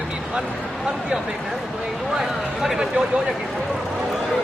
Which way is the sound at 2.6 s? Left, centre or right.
Centre.